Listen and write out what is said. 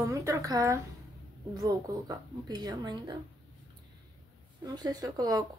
Vou me trocar. Vou colocar um pijama ainda. Não sei se eu coloco.